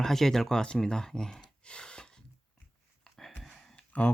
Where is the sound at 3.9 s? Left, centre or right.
Left.